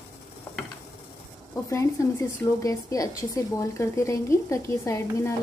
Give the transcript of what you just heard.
और फ्रेंड्स, हम इसे स्लो गैस पे अच्छे से बॉईल करते रहेंगे ताकि ये साइड में ना।